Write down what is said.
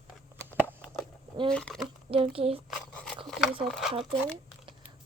거기서 받은.